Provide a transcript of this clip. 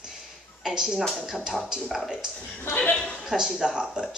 And she's not going to come talk to you about it, because she's a hot butch.